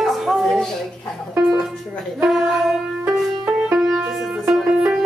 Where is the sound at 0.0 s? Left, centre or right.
Centre.